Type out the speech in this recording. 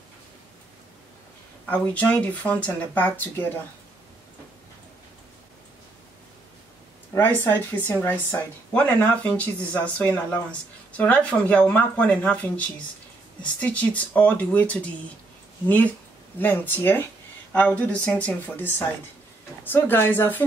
I will join the front and the back together. Right side facing right side. 1.5 inches is our sewing allowance. So right from here, I will mark 1.5 inches and stitch it all the way to the knee length here. I will do the same thing for this side. So guys, I finished.